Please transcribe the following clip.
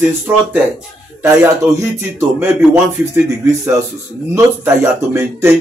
Instructed that you have to heat it to maybe 150 degrees Celsius. Note that you have to maintain.